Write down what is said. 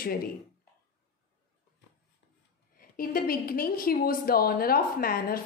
In the beginning, he was the owner of manor.